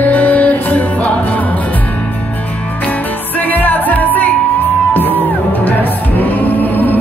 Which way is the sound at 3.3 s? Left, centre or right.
Left.